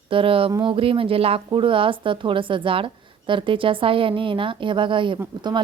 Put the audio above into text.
तर मोगरी म्हणजे लाकूड असतं थोडंसं जाड, तर त्याच्या साह्याने ना हे बघा, हे तुम्हाला.